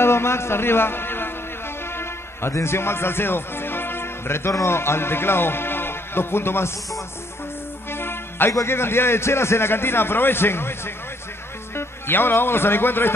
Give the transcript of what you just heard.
Max arriba. Atención, Max Salcedo. Retorno al teclado. 2 puntos más. Hay cualquier cantidad de chelas en la cantina, aprovechen. Y ahora vámonos al encuentro.